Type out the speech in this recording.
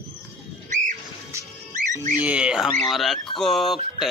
ये हमारा कॉकटेल।